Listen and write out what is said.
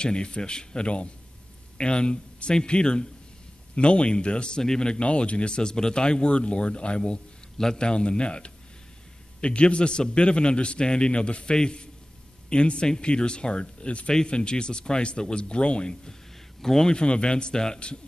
Any fish at all. And St. Peter, knowing this and even acknowledging it, says, "But at thy word, Lord, I will let down the net." It gives us a bit of an understanding of the faith in St. Peter's heart, his faith in Jesus Christ that was growing from events that